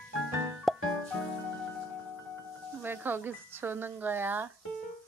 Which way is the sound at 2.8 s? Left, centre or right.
Centre.